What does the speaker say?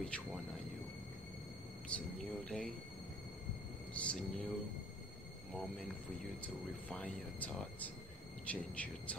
Which one are you? It's a new day. It's a new moment for you to refine your thoughts, change your thoughts.